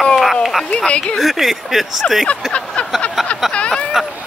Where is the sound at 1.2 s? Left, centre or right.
Centre.